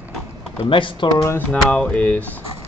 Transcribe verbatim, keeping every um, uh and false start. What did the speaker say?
The max tolerance now is.